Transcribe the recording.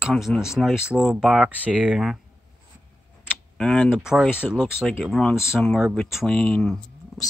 Comes in this nice little box here. And the price, it looks like it runs somewhere between